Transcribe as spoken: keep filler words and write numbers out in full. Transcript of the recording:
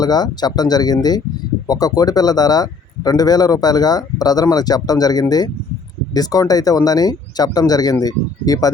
చెప్పడం జరిగింది. ఒక్క కోడి పిల్ల ధర రెండు వేల రూపాయలుగా బ్రదర్ మనకు చెప్పడం జరిగింది. డిస్కౌంట్ అయితే ఉందని చెప్పడం జరిగింది. ఈ పది.